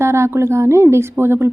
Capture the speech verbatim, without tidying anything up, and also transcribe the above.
ఆకులు కానీ డిస్పోజబుల్.